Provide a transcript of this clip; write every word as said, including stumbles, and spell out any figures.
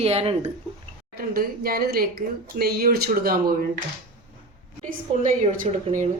ചെയ്യാനുണ്ട്. ഉണ്ട്. ഞാനിതിലേക്ക് നെയ്യ് ഒഴിച്ചു കൊടുക്കാൻ പോവുകയാണ് കേട്ടോ. ടീസ്പൂൺ നെയ്യ് ഒഴിച്ചു കൊടുക്കണേണ്.